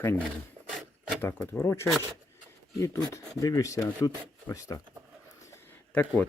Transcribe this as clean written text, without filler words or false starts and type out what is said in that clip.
Отак от ворочаєш. І тут дивишся, а тут ось так. Так от.